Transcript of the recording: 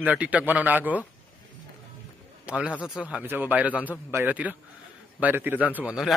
TikTok बनाउन आएको हो। हामीलाई थाहा छ, हामी चाहिँ अब बाहिर जान्छौँ, बाहिरतिर जान्छौँ भन्दा पनि।